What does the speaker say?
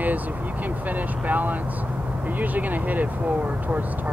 Is if you can finish balance, you're usually going to hit it forward towards the target.